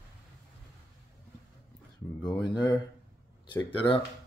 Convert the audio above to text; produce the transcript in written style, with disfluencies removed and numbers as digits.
So we go in there, check that out.